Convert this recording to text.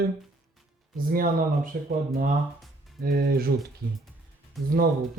Zmiana na przykład na rzutki. Znowu.